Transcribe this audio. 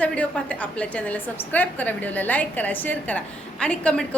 Video पाहते, आपल्या चॅनलला सबस्क्राईब करा, व्हिडिओला लाईक करा, शेअर करा आणि कमेंट.